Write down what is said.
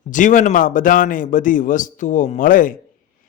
જીવનમાં બધાને બધી વસ્તુઓ મળે.